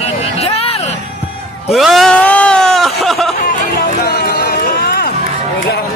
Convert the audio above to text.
Wow.